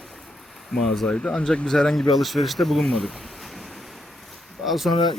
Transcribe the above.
mağazaydı. Ancak biz herhangi bir alışverişte bulunmadık. Daha sonra